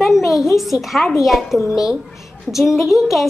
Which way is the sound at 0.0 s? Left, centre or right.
Centre.